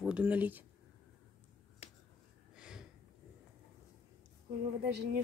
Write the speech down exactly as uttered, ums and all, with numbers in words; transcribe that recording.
Воду налить. Он его даже не.